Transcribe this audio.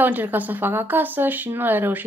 Am încercat să fac acasă și nu le reușit.